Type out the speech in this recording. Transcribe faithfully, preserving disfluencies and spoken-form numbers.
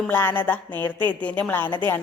മ്ലാനത, നേരത്തെ എത്തിയതിന്റെ മ്ലാനതയാണ്.